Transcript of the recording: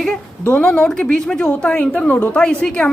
ठीक है, दोनों नोड के बीच में जो होता है इंटरनोड होता है, इसी के हम।